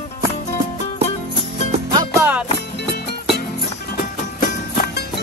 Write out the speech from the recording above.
Kabar.